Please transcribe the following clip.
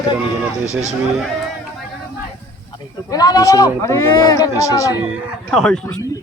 Run घेण्यात यशस्वी, दुसरे run पण घेण्यात यशस्वी.